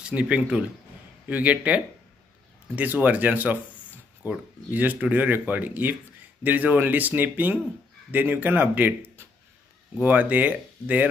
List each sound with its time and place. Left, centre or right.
0.0 s speech: centre